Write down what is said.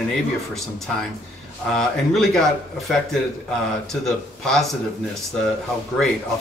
Scandinavia for some time, and really got affected to the positiveness, how great.